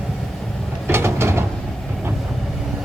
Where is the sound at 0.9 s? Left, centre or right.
Right.